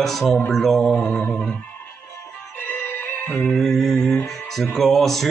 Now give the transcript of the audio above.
Semblant. Ce.